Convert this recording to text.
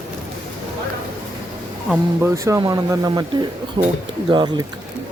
50% തന്നെ മറ്റേ hot garlic.